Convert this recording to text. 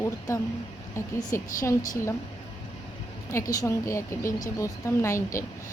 পড়তাম, একই সেকশন ছিলাম, একই সঙ্গে একই বেঞ্চে বসতাম 9-10।